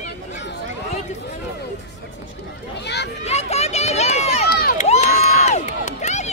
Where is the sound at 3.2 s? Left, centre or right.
Left.